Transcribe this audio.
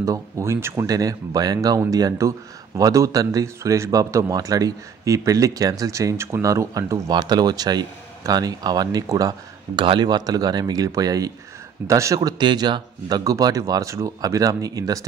ఊహించుకుంటేనే భయంగా ఉంది అంటూ వధువు తండ్రి సురేష్ బాబుతో మాట్లాడి ఈ పెళ్లి క్యాన్సిల్ చేయించుకున్నారు అంటూ వార్తలు వచ్చాయి. కానీ అవన్నీ కూడా గాలి వార్తలుగానే మిగిలిపోయాయి. దర్శకుడు తేజ దగ్గుబాటి వారసుడు అభిరామ్ని ఇండస్ట్రీ.